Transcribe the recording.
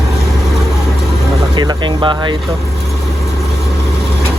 Malaki-laking bahay ito.